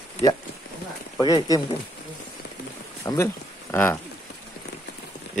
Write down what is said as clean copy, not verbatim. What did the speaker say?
Ya. Pakai Kim. Ambil. Nah.